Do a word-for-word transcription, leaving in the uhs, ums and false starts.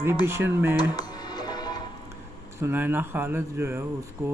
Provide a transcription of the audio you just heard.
Exhibition में सुनैना खालिद जो है उसको।